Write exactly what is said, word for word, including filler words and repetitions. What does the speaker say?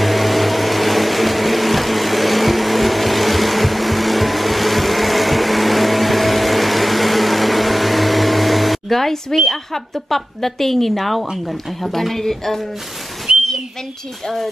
Guys, we have to pop the thingy now. I'm gonna, I have Gonna, um, we invented a.